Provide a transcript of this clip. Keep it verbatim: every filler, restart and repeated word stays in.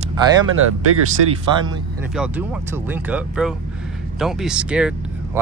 I am in a bigger city finally, and if y'all do want to link up, bro, don't be scared.